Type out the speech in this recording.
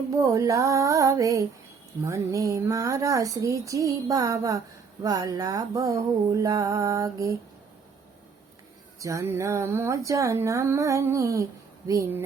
બોલાવે, મને મારા શ્રીજી બાવા વાલા બહુ લાગે. જન્મો જન્મની.